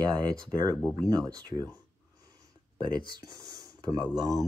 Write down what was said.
Yeah, it's very, well, we know it's true. But it's from a long